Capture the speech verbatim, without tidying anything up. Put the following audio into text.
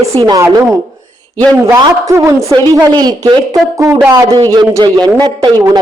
பேசினாலும் என் வாக்கு உன் செவிகளில் கேட்கக்கூடாது என்ற எண்ணத்தை உனக்கு.